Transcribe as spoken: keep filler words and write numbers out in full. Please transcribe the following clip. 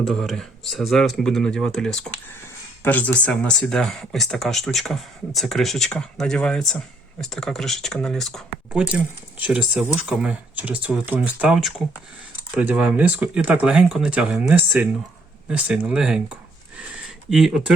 Догори. Все, зараз ми будемо надівати леску. Перш за все, у нас йде ось така штучка, це кришечка надівається. Ось така кришечка на леску. Потім через це вушко ми через цю латунну вставочку продіваємо леску і так легенько натягуємо, не сильно, не сильно, легенько. І.